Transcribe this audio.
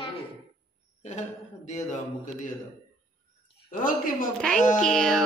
দিয়ে দাও, মুখে দিয়ে দাও। ওকে বাবা, thank you.